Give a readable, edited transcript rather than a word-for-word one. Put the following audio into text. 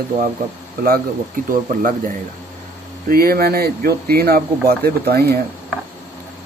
तो आपका प्लग वक्ती तौर पर लग जाएगा। तो ये मैंने जो तीन आपको बातें बताई हैं।